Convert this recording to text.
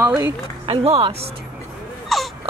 Molly, I lost.